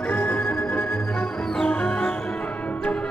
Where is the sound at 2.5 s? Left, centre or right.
Left.